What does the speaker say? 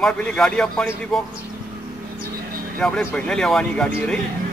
તમારે પેલી ગાડી આપવાની હતી કોક, તે આપણે ભાઈને લેવાની ગાડી રહી.